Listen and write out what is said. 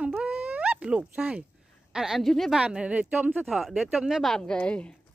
เบิดลูกชาย อันอยู่ในบ้านเนี่ย จ่มซะเถาะ เดี๋ยวจ่มในบ้านก็